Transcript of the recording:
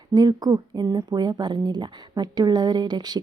നിൽക്കൂ എന്ന് പുഴ പറഞ്ഞില്ല. മറ്റുള്ളവരെ രക്ഷിക്കാൻ.